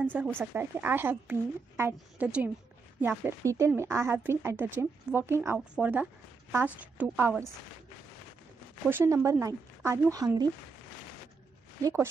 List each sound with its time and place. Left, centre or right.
0.0 s speech: centre
8.8 s speech: centre
11.8 s speech: centre